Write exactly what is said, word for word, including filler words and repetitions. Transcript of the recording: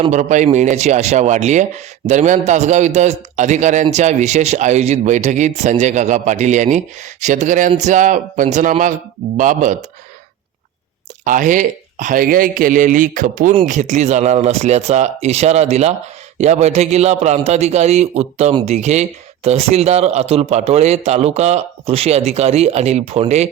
भरपाई मिळण्याची आशा वाढली आहे. दरम्यान, तासगाव इथं अधिकाऱ्यांच्या विशेष आयोजित बैठकीत संजय काका पाटील यांनी शेतकऱ्यांचा पंचनामाबाबत आहे हयगय केलेली खपवून घेतली जाणार नसल्याचा इशारा दिला. या बैठकीला प्रांताधिकारी उत्तम दिघे, तहसीलदार अतुल पाटोळे, तालुका कृषी अधिकारी अनिल फोंडे.